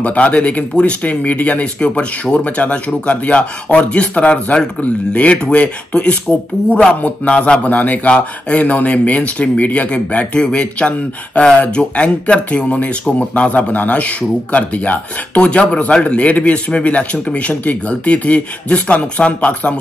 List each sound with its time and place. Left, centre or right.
0.0 s speech: left